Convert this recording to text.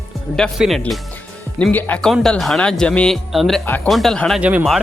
Definitely ನಿಮಗೆ ಅಕೌಂಟಲ್ಲಿ ಹಣ ಜಮೆ, ಅಂದರೆ ಅಕೌಂಟಲ್ಲಿ ಹಣ ಜಮೆ.